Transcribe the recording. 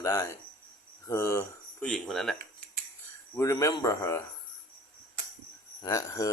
ได้ her ผู้หญิงคนนั้นน่ะ We remember her นะ her.